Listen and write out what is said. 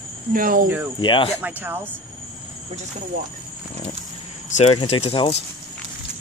No. No. Yeah. Get my towels. We're just gonna walk. All right. Sarah, can I take the towels?